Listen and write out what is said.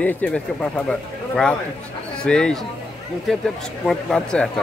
Tem vezes que eu passava 4, 6, não tinha tempo quantidade certa.